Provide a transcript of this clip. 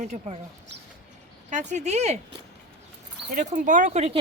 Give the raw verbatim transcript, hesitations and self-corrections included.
Tomato পাড়ো কাঁচি দিয়ে এরকম বড় করে।